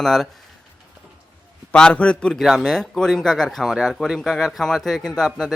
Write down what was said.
থানার পারফরিদপুর গ্রামে করিম কাকার খামারে। আর করিম কাকার খামার থেকে কিন্তু আপনাদের